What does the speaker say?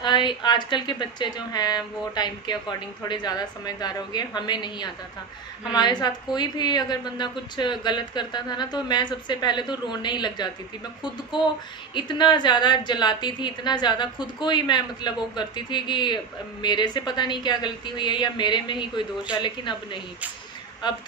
आजकल के बच्चे जो हैं वो टाइम के अकॉर्डिंग थोड़े ज़्यादा समझदार हो गए, हमें नहीं आता था। हमारे साथ कोई भी अगर बंदा कुछ गलत करता था ना, तो मैं सबसे पहले तो रोने ही लग जाती थी। मैं खुद को इतना ज़्यादा जलाती थी, इतना ज़्यादा खुद को ही मैं मतलब वो करती थी कि मेरे से पता नहीं क्या गलती हुई है या मेरे में ही कोई दोष है। लेकिन अब नहीं, अब।